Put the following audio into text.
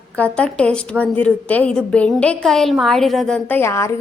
ಸಖತ್ತಾಗಿ ಟೇಸ್ಟ್ ಬಂದಿರುತ್ತೆ. ಇದು ಬೆಂಡೆಕಾಯಲ್ಲಿ ಮಾಡಿರೋದಂತ ಯಾರಿಗೂ.